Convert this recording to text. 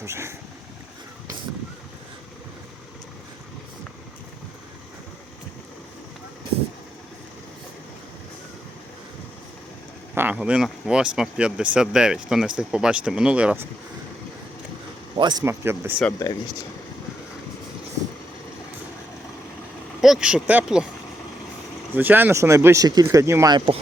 Вже. А, година 8:59. Хто не встиг побачити минулий раз. 8:59. Поки що тепло. Звичайно, що найближчі кілька днів має.